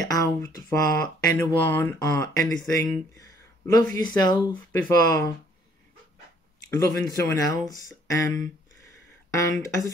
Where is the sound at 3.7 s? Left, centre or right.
Centre.